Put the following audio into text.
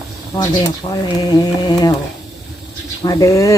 พอแล้วพอแล้ว มาเด้